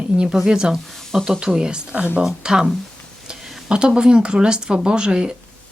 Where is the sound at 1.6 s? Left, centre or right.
Centre.